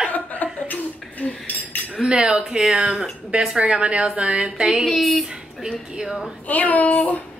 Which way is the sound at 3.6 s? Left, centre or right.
Right.